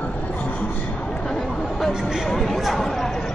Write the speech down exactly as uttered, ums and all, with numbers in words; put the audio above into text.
这就是什么也没错。